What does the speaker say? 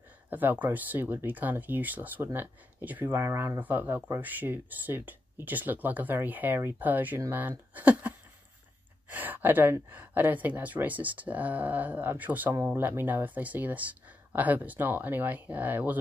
A Velcro suit would be kind of useless, wouldn't it? You'd just be running around in a Velcro suit. You just look like a very hairy Persian man. I don't think that's racist. I'm sure someone will let me know if they see this. I hope it's not. Anyway, it was.